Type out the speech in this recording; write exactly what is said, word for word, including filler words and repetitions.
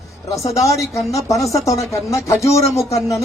రసదాడి కన్న పనస తొన కన్న ఖజూరము కన్నను.